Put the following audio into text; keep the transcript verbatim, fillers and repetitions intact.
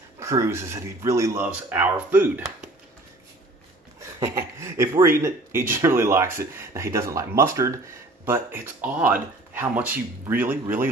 Cruz is that he really loves our food. If we're eating it, he generally likes it. Now, he doesn't like mustard, but it's odd how much he really, really